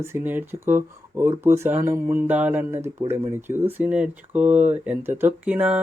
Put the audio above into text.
నేర్చుకో. ఓర్పు సహనం ఉండాలన్నది పుడమిని చూసి నేర్చుకో. ఎంత తొక్కినా.